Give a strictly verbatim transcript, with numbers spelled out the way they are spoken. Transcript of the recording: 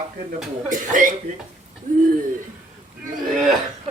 ขึ้นจมูกพริก